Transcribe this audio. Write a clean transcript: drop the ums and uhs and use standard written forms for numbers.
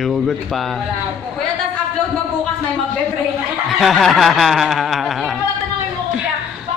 Hugot pa. Kuya, tas upload mo bukas may magbe-break. Kaya pala tanongin mo, kuya.